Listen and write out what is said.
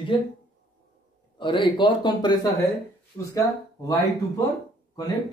ठीक है। और एक और कंप्रेसर है उसका Y2 पर कनेक्ट।